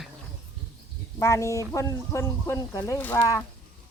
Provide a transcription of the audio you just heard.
บาดนี้เพิ่นก็เลยว่า